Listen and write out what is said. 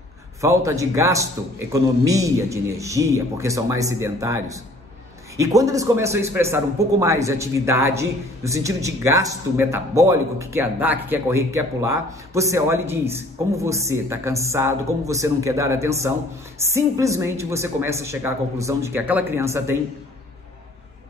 Falta de gasto, economia de energia, porque são mais sedentários. E quando eles começam a expressar um pouco mais de atividade, no sentido de gasto metabólico, que quer andar, que quer correr, que quer pular, você olha e diz, como você está cansado, como você não quer dar atenção, simplesmente você começa a chegar à conclusão de que aquela criança tem